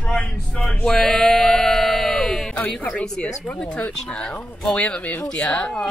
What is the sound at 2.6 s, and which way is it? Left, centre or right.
Speech, centre.